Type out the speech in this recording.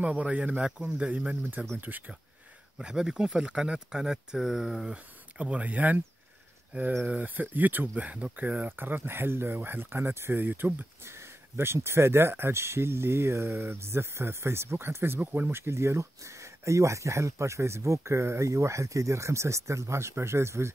أبو ريان معكم دائما من تاركون توشكا. مرحبا بكم في هذه القناة، قناة أبو ريان في يوتيوب. donc قررت نحل واحد القناة في يوتيوب باش نتفادى هذا الشيء اللي بزاف في فيسبوك، حيت فيسبوك هو المشكل ديالو، اي واحد كيحل page فيسبوك، اي واحد كيدير خمسة ستة ال pages.